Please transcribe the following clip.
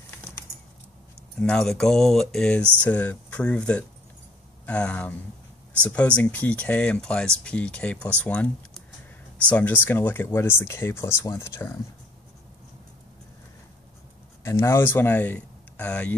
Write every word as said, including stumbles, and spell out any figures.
And now the goal is to prove that um, supposing P K implies P K plus one. So I'm just going to look at what is the k plus oneth term. And now is when I uh,